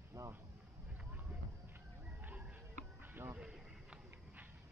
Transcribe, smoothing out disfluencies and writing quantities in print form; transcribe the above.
No. No.